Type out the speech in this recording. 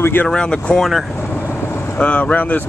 We get around the corner, around this